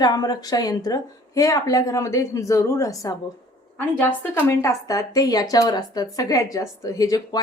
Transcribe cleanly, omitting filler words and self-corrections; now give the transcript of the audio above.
रामरक्षा यंत्र हे आपल्या घरामध्ये जरूर असावं. आणि जास्त कमेंट असतात ते याच्यावर असतात सगळ्यात जास्त. हे जे.